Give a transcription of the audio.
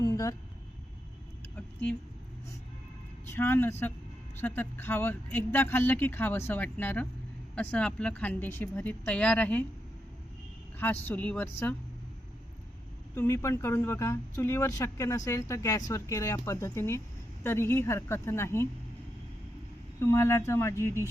सुंदर, अगदी छान असं सतत खावं, एकदा खाल्लं की खावंसं वाटणारं असं आपलं खानदेशी भरीत तयार आहे, खास चुलीवरचं. तुम्ही पण करून बघा. चुलीवर शक्य नसेल तर गॅसवर केलं या पद्धतीने तरीही हरकत नाही. तुम्हाला जर माझी डिश